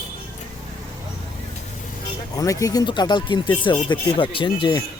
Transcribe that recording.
অনেকেই কিন্তু কাঁঠাল কিনতেছে, ও দেখতেই পাচ্ছেন যে।